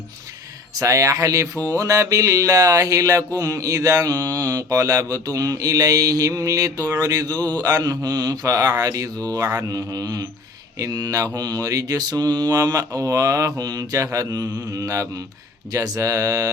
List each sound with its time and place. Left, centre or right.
0.8 s mantra: right